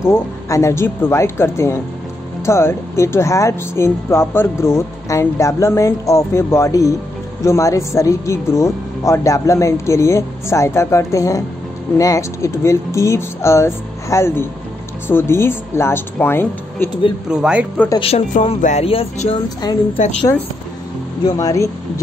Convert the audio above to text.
को energy provide करते हैं। Third, it helps in proper growth and development of a body, जो हमारे शरीर की ग्रोथ और डेवलपमेंट के लिए सहायता करते हैं। Next, it will keeps us healthy. So these last point, it will provide protection from various germs and infections, जो हमारी।